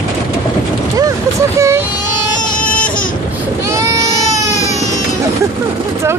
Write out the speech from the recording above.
Yeah, it's okay. It's